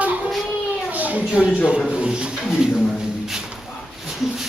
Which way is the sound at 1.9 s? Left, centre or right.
Right.